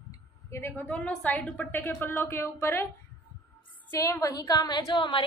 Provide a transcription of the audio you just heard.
ये देखो दोनों साइड दुपट्टे के पल्लों के ऊपर सेम वही काम है जो हमारे।